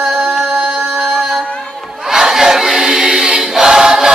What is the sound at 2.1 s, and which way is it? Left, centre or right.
Choir, centre.